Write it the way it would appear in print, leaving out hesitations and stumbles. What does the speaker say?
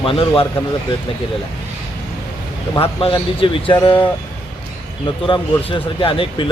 मानवर वार करण्याचा प्रयत्न केलेला आहे. तर महात्मा गांधीचे विचार नथुराम गोडसेसारखे अनेक.